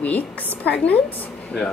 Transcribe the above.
Weeks pregnant. Yeah.